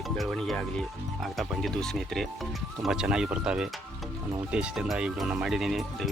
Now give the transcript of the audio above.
ಬೆಳವಣಿಗೆ ಆಗಲಿ ಆಗ್ತಾ ಬಂದಿದ್ದು ಸ್ನೇಹಿತರೆ, ತುಂಬ ಚೆನ್ನಾಗಿ ಬರ್ತವೆ ಅನ್ನೋ ಉದ್ದೇಶದಿಂದ ಈ ವಿಡಿಯೋನ ಮಾಡಿದ್ದೀನಿ.